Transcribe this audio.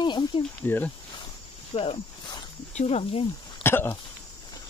Macam Iyalah. Sebab curam kan.